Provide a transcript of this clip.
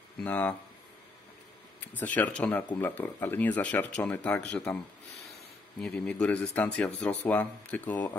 na zasiarczony akumulator, ale nie zasiarczony tak, że tam, nie wiem, jego rezystancja wzrosła, tylko